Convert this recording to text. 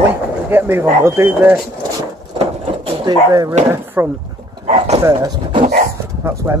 We? We'll get moving on. We'll do the front first because that's where